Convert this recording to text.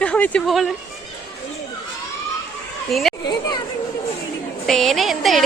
വെച്ച് ബോള് നിന്നെ തേനെ എന്താ?